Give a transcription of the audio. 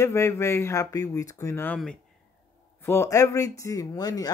Very, very happy with Queen Naomi for everything. When.